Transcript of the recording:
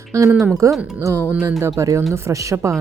അങ്ങനെ നമുക്ക് ഒന്ന് എന്താ പറയുക, ഒന്ന് ഫ്രഷപ്പ്.